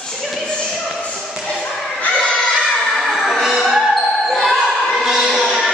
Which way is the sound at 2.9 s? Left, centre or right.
Centre.